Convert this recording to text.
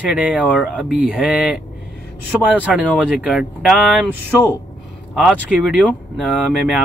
है और अभी है सुबह 9:30 बजे का टाइम। सो आज की वीडियो में मैं।